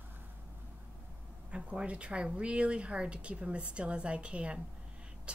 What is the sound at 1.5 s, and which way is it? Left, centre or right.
A woman's voice, centre.